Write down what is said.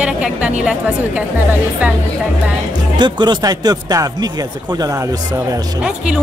Gyerekekben, illetve az őket nevelő felnőttekben. Több korosztály, több táv. Mik ezek? Hogyan áll össze a verseny? 1